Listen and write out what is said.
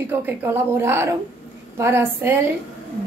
Chicos que colaboraron para hacer.